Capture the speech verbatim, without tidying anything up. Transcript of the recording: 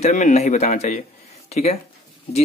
में नहीं बताना चाहिए, ठीक है।